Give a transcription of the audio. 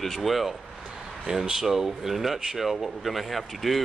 as well. And so in a nutshell, what we're going to have to do